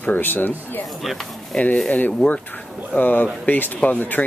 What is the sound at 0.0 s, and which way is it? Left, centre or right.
Speech, left.